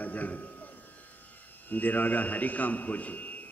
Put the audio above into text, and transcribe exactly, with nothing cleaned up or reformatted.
Raja. In the raga Harikamboji.